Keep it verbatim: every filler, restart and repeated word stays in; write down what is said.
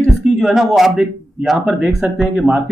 इसकी जो है ना वो आप देख यहाँ पर देख सकते हैं कि मार्केट।